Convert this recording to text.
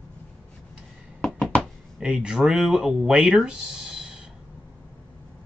A Drew Waiters.